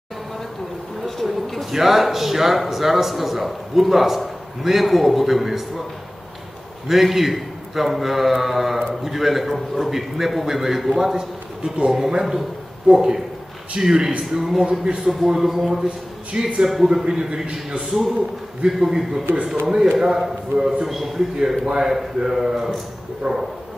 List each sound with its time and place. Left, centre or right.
1.0 s a sound: centre
1.7 s a man's voice: centre
6.9 s a man's voice: centre
12.8 s a man's voice: right
14.6 s speech: right
15.2 s a man's voice: centre
16.3 s speech: right
16.6 s a man's voice: centre